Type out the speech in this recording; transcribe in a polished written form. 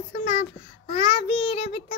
Sunam, Mahavir.